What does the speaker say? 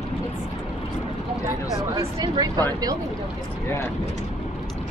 It's Daniel's He stand right by the building, don't get Yeah.